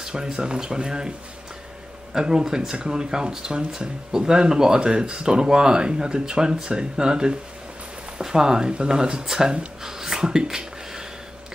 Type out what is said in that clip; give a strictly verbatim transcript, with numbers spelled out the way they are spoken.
twenty-seven, twenty-eight. Everyone thinks I can only count to twenty. But then what I did, I don't know why, I did twenty, then I did five, and then I did ten. It's like,